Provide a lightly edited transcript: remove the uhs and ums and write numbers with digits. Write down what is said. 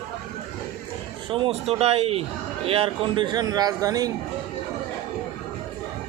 সমস্তটাই air condition রাজধানী।